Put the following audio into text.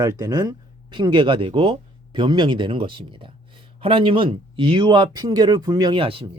때는 핑계가 되고 변명이 되는 것입니다. 하나님은 이유와 핑계를 분명히 아십니다.